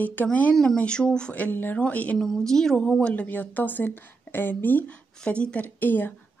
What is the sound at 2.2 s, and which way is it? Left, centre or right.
Speech, centre.